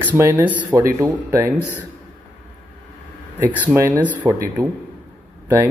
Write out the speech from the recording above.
X minus 42 times x minus 42 times.